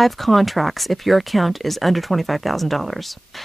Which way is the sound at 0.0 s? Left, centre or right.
Centre.